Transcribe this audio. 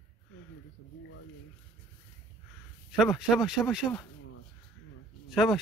شاباش، شاباش، شاباش، شاباش۔ شاباش۔